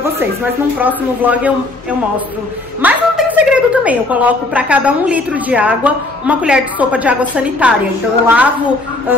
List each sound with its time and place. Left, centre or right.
0.0 s a woman's voice: centre
2.8 s a woman's voice: centre